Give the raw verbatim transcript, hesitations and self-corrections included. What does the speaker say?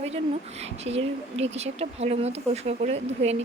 জন্য সেই জন্য ঢেঁকি শাকটা ভালো মতো পরিষ্কার করে ধুয়ে নিচ্ছি।